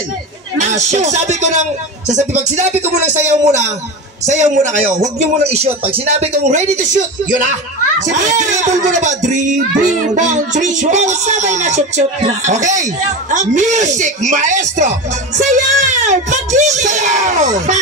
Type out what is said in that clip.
Pag sabi ko ng, pag sinabi ko muna sayaw muna, sayaw muna kayo. Huwag niyo munang i-shoot. Pag sinabi kong ready to shoot, yun na. Siyempre, dribble muna ba? Dribble. Dribble, dribble, sabay na shoot, shoot. Okay. Music, maestro. Sayaw! Pag-ibig! Sayaw!